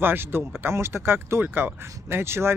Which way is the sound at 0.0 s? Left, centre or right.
Right.